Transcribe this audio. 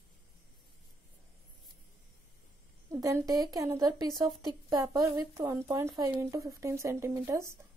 Then take another piece of thick paper with 1.5 into 15 centimeters.